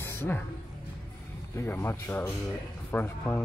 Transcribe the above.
They got my childhood. Fresh Prince.